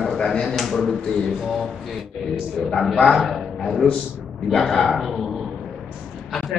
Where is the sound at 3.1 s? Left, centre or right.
Centre.